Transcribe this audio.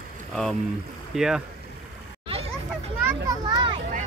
Yeah. This is not the line.